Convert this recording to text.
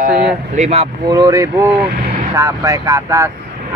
50.000 sampai ke atas.